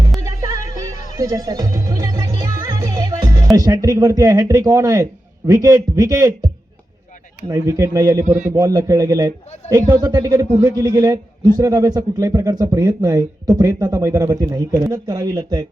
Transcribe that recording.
तुझ्यासाठी, तुझ्यासाठी, तुझ्यासाठी आले वनात. हॅट्रिक वरती आहे, hat trick on आहेत. विकेट, विकेट नाही, विकेट नाही आली, परंतु बॉलला खेळला गेला आहे. एक धाव तर त्या ठिकाणी पूर्ण केली गेली आहे. दुसऱ्या धावेचा कुठल्याही प्रकारचा प्रयत्न आहे, तो प्रयत्न आता मैदानावरती नाही करत करावी लागत आहे.